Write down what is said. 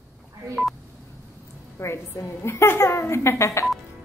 Wait, just a minute.